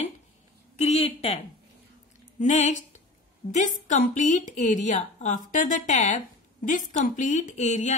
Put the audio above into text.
Create tab. Next, this complete area after the tab, this complete area.